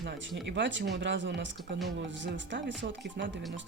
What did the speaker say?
Значення. І бачимо, одразу у нас скакануло з 100% на 90.